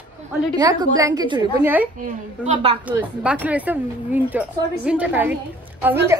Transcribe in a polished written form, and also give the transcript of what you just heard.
यहाँको ब्ल्याङ्केटहरू पनि है बाक्लो रहेछ, विन्टरको लागि, विन्टर।